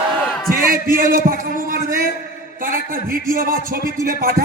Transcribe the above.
যে বিএলও পাকামো মারবে তার একটা ভিডিও বা ছবি তুলে পাঠা।